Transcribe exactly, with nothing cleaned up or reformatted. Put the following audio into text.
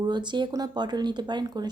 যে কোনো পটল নিতে পারেন, কোনো।